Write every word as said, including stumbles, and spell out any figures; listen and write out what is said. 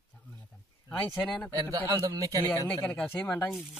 Ain senena. Am dom nika nika nika nika sim andang.